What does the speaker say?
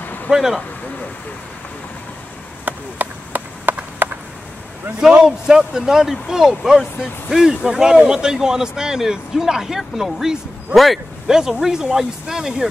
Bring that up. Psalm chapter 94, verse 16. Because Robert, one thing you're going to understand is you're not here for no reason. Right. There's a reason why you're standing here.